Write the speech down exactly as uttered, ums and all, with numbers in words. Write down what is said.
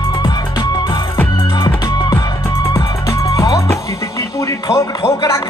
ہاں ٹکی ٹکی پوری ٹھوک ٹھوک رکھ۔